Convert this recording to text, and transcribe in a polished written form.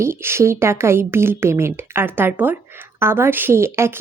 সেই টাকাই bill payment, আর তারপর আবার সেই একই।